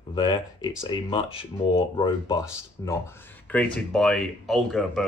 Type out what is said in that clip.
There, it's a much more robust knot. Created by Olga.